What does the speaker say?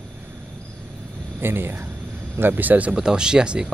Ini ya, nggak bisa disebut tausiah sih.